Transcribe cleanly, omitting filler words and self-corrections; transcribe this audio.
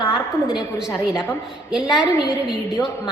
ആർക്കും ഇതിനെക്കുറിച്ച് അറിയില്ല. അപ്പം എല്ലാവരും ഈ ഒരു വീഡിയോ